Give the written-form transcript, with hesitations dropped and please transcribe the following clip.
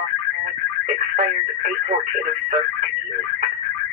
Expired 8/14 of 13.